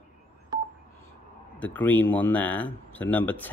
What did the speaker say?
The green one there, so number 10.